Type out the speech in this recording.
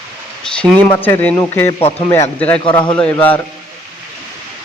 শিঙি মাছের রেণুকে প্রথমে এক জায়গায় করা হলো, এবার।